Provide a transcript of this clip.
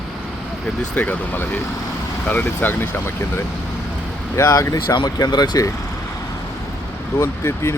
हे दिसतंय का तुम्हाला? हे खराडीचं अग्निशामक केंद्र आहे. या अग्निशामक केंद्राचे 2 ते 3.